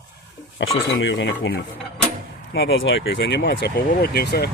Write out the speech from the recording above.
А що з ними, я вже не пам'ятаю. Надо з гайкою займатися, поворотні, все.